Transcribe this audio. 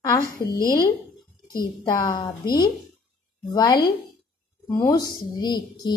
അഹ്ലിൽ കിതാബി വൽ മുശ്രിക്കീന.